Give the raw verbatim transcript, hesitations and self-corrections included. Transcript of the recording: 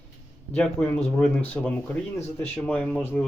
Дякуємо Збройним силам України за те, що маємо можливість.